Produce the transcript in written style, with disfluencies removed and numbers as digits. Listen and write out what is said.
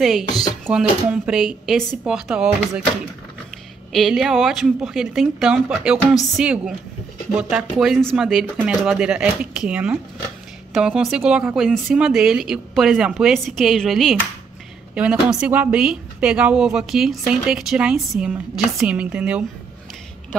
Quando eu comprei esse porta-ovos aqui. Ele é ótimo porque ele tem tampa, eu consigo botar coisa em cima dele, porque minha geladeira é pequena. Então eu consigo colocar coisa em cima dele e, por exemplo, esse queijo ali, eu ainda consigo abrir, pegar o ovo aqui sem ter que tirar de cima, entendeu? Então